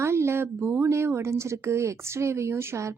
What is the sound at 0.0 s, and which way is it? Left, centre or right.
Speech, right.